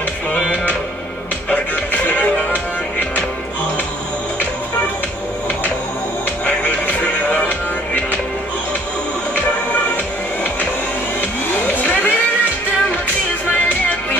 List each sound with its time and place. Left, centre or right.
1.5 s music: left
6.4 s music: left
11.1 s vehicle: left